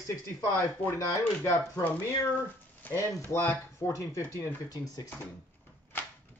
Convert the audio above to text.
65-49, we've got Premier and Black, 14-15 and 15-16.